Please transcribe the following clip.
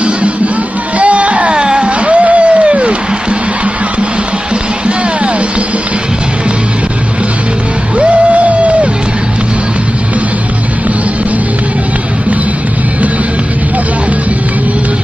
Yeah! Woo! Yeah! Woo! All right.